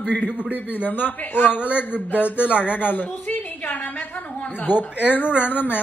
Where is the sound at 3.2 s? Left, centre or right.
Left.